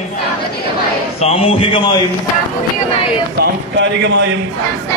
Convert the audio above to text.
സാമൂഹികമായും സാംസ്കാരികമായും.